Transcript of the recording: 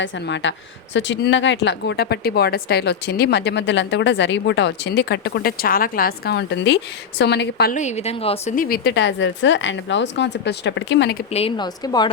అనమాట. సో చిన్నగా ఇట్లా గోటపట్టి బార్డర్ స్టైల్ వచ్చింది. మధ్య మధ్యలో అంతా కూడా జరీ బూటా వచ్చింది. కట్టుకుంటే చాలా క్లాస్గా ఉంటుంది. సో మనకి పళ్ళు ఈ విధంగా వస్తుంది with tassels. And blouse concept వచ్చేటప్పటికి మనకి ప్లెయిన్ బ్లౌజ్కి బార్డర్.